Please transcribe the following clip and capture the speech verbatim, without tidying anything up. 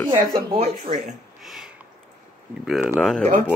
Has a boyfriend. You better not have a boy.